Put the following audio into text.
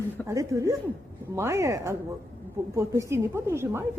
Але туризм має, постійні подорожі мають.